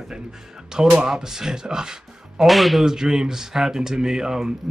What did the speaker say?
And total opposite of all of those dreams happened to me.